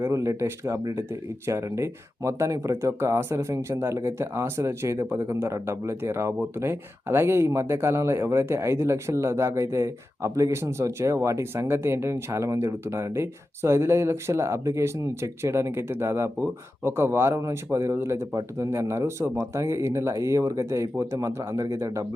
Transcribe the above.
గారు లేటెస్ట్గా అప్డేట్ అయితే ఇచ్చారండి. మొత్తానికి ప్రతి ఒక్క ఆసరా పెన్షన్దారులకైతే ఆసరా చేయూత పథకం ద్వారా డబ్బులు అయితే రాబోతున్నాయి. అలాగే ఈ మధ్యకాలంలో ఎవరైతే 5 లక్షల దాకా అయితే అప్లికేషన్స్ వచ్చాయో వాటి సంగతి ఏంటని చాలామంది అడుగుతున్నారండి. సో 5 లక్షల అప్లికేషన్ చెక్ చేయడానికి అయితే దాదాపు ఒక వారం నుంచి 10 రోజులు అయితే పట్టుతుంది అన్నారు. సో మొత్తానికి ఈ నెల అయ్యే వరకు అయితే అయిపోతే మాత్రం అందరికైతే డబ్బులు.